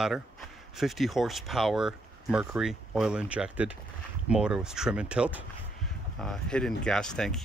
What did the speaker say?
Ladder, 50 horsepower Mercury oil injected motor with trim and tilt. Hidden gas tank.